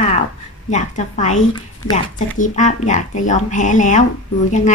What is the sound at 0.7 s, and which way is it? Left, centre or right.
A woman's voice, left.